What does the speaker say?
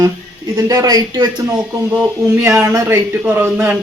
ഇതിന്റെ റേറ്റ് വെച്ച് നോക്കുമ്പോൾ ഉമിയാണ് റേറ്റ് കുറവെന്ന്.